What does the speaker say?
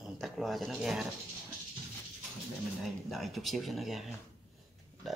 Mình tắt loa cho nó ra đó. Để mình đây đợi chút xíu cho nó ra ha. Đợi.